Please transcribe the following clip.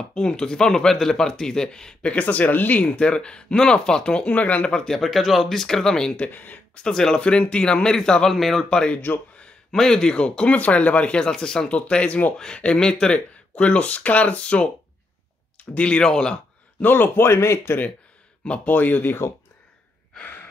Appunto, ti fanno perdere le partite, perché stasera l'Inter non ha fatto una grande partita, perché ha giocato discretamente. Stasera la Fiorentina meritava almeno il pareggio. Ma io dico, come fai a levare Chiesa al 68esimo e mettere quello scarso di Lirola? Non lo puoi mettere. Ma poi io dico,